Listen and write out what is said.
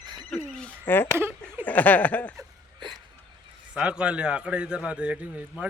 ಸಾಕು, ಅಲ್ಲಿ ಆ ಕಡೆ ಇದ್ದಾರಲ್ಲ, ಅದು ಎಡಿಟಿಂಗ್ ಇದು ಮಾಡಿ.